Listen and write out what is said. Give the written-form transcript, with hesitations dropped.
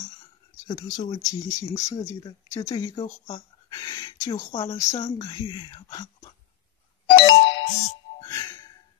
这都是我精心设计的，就这一个花，就花了3个月呀，爸爸。